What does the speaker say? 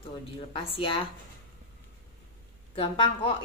Tuh dilepas ya. Gampang kok.